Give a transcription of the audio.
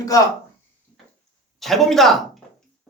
그러니까 잘 봅니다.